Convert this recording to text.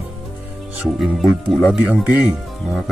So, involved po lagi ang K, mga.